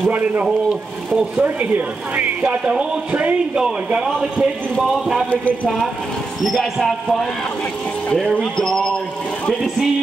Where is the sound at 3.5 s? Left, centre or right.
Centre.